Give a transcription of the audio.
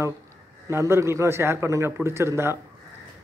நண்பர்களுக்கெல்லாம் share பண்ணுங்கள் பிடிச்சிருந்தா.